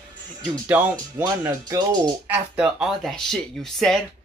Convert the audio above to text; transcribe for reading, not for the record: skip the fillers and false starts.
You don't wanna go after all that shit you said.